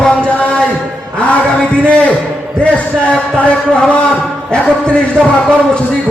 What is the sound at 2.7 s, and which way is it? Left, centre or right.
A man's voice, left.